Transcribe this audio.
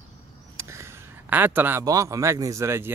Általában, ha megnézel egy